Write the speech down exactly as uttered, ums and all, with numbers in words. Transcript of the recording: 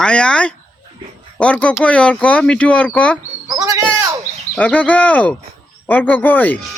আয় আয়, অর্ক কই? অর্ক, মিঠু, অর্ক, অর্ক কো, অর্ক কই?